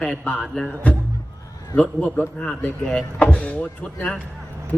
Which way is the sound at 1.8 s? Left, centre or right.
Centre.